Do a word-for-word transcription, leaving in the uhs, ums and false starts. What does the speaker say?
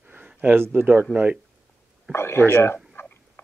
as the Dark Knight Oh, yeah. version. Yeah.